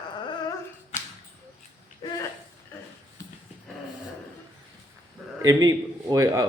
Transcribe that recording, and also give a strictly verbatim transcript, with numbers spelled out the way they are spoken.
এমনি ওই।